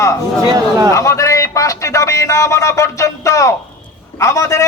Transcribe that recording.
আমাদের এই পাঁচটি দাবি না মানা পর্যন্ত আমাদের।